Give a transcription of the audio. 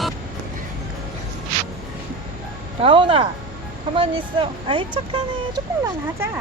라온아, 가만히 있어. 아이, 착하네. 조금만 하자.